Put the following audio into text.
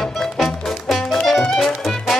(no speech)